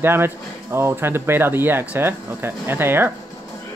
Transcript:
Damage. Oh, trying to bait out the EX, eh? Okay, anti-air.